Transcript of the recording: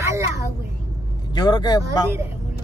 Mala, güey. Yo creo que va.